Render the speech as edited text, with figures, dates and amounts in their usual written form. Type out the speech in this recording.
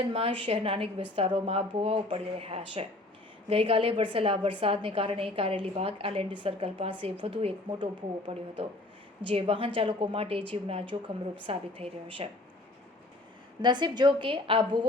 માં શહેરના અનેક વિસ્તારોમાં ભૂવાઓ પડી રહ્યા છે. ગઈકાલે વરસેલા વરસાદને કારણે કારેલીબાગ એલએન્ડટી સર્કલ પાસે વધુ એક મોટો ભૂવો પડ્યો હતો, જે વાહન ચાલકો માટે જીવના જોખમરૂપ સાબિત થઈ રહ્યો છે. નસીબ જો કે આ ભૂવો.